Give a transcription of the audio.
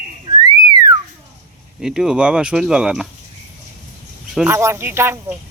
একটু বাবা শরীর বালা না, শরীর। আবার কি ডাকবো?